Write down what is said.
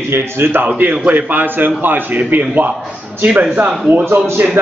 铁质导电会发生化学变化。基本上国中现在。